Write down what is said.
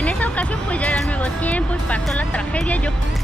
En esa ocasión pues ya era nuevo tiempo y pasó la tragedia. Yo.